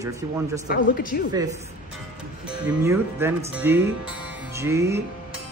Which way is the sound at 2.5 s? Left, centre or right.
Centre.